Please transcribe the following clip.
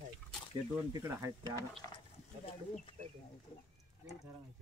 ते दोन तिकडे आहेत त्या.